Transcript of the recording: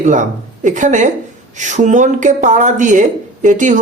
দেখলাম। এখানে সুমনকে পাড়া দিয়ে এটি।